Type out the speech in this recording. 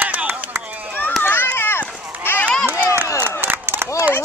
Yeah. All